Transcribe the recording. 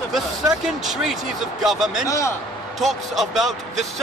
The second treatise of government talks about the